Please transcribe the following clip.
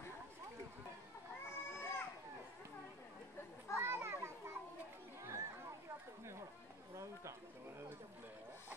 ね、ほら、オランウータン。